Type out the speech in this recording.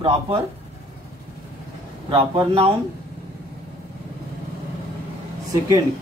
Proper noun, second.